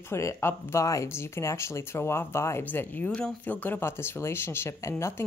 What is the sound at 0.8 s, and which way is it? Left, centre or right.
Speech, left.